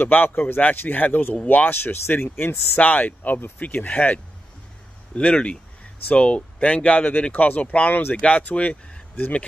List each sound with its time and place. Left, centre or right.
0.0 s speech: left
1.7 s speech: left
2.8 s speech: left